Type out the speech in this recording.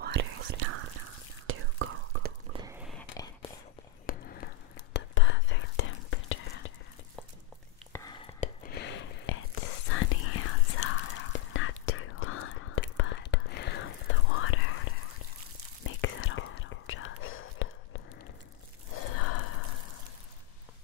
Water's not too cold. It's the perfect temperature. And it's sunny outside, not too hot, but the water makes it all just so.